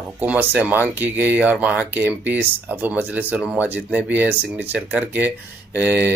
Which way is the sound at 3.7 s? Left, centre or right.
Right.